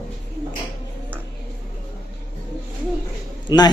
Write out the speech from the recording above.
नाही.